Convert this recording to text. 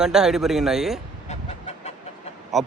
అంటే హైట్ పెరిగినాయి.